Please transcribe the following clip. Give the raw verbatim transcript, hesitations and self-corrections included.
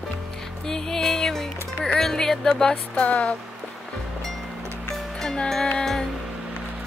Yay! We're early at the bus stop. Tanan!